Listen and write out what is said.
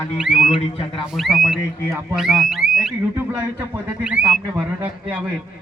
आणि देवलवाडीच्या ग्रामस्थामध्ये की आपण एक युट्यूब लाईव्हच्या पद्धतीने सामने भरवण्यात यावे.